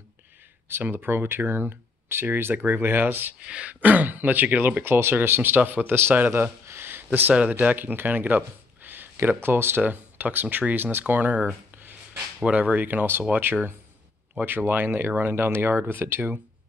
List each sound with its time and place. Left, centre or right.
0.7 s speech: right
3.4 s speech: centre
6.6 s a sound: right
7.3 s speech: right
12.4 s speech: right